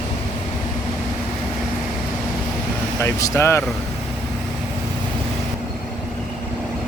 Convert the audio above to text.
5 star.